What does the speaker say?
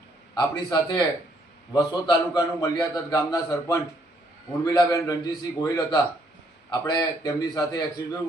આપણી સાથે વસો તાલુકાનું મલિયાતજ ગામના સરપંચ ઉર્મિલાબેન રણજીતસિંહ ગોહિલ હતા. આપણે તેમની સાથે એક્ઝિક્યુટિવ.